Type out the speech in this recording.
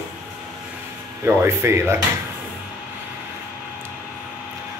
Jaj, félek.